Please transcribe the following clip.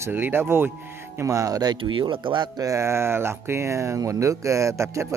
Xử lý đá vôi. Nhưng mà ở đây chủ yếu là các bác lọc cái nguồn nước tạp chất.